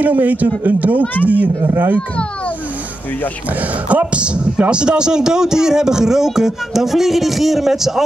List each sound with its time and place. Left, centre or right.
0.0 s a man's voice: right
3.9 s speech: right; by 8.0 s centre